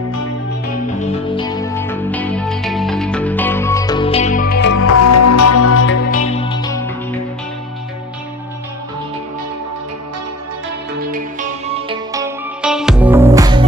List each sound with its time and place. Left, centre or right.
1.1 s music: centre; by 4.9 s left
4.9 s music: left
6.0 s music: left
11.1 s music: right